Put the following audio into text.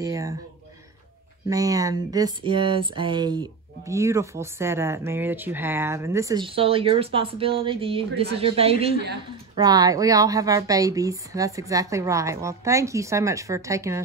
Yeah. Man, this is a beautiful setup, Mary, that you have. And this is solely your responsibility. This is your baby? Yeah. Right. We all have our babies. That's exactly right. Well, thank you so much for taking